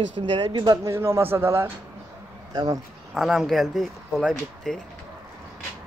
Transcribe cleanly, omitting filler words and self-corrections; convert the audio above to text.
Üstündeler. Bir bakmışsın o masadalar. Tamam. Anam geldi. Olay bitti.